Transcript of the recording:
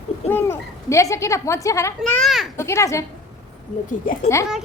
બે છે? કેટલા? પાંચ છે હારા? તો કેટલા છે? નથી. હે?